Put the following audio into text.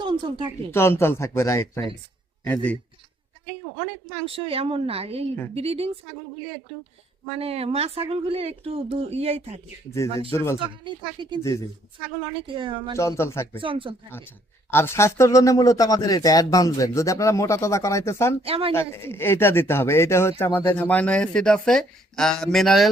চঞ্চল থাকে। চঞ্চল থাকবে, right right, হ্যাঁ জি। তাই অনেক মাংস এমন না, এই ব্রিডিং ছাগলগুলি একটু মানে মা ছাগলগুলি একটু ইয়াই থাকে, জি জি মানে দুর্বল থাকে। স্বাস্থ্যহানি থাকে, কিন্তু জি জি ছাগল অনেক মানে চঞ্চল থাকবে। চঞ্চল থাকে। আচ্ছা, আর স্বাস্থ্যের জন্য মূলত আমাদের এটা অ্যাডভান্স, যদি আপনারা মোটা তাজা করাইতে চান অ্যামাইনো অ্যাসিড। এটা দিতে হবে। এটা হচ্ছে আমাদের অ্যামাইনো অ্যাসিড আছে, মিনারেল।